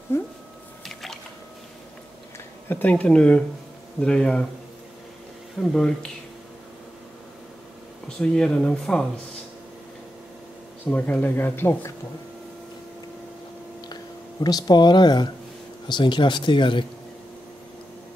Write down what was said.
Jag tänkte nu dreja en burk och så ger den en fals som man kan lägga ett lock på. Och då sparar jag alltså en kraftigare.